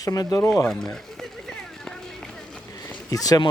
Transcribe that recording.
Дорогами. І це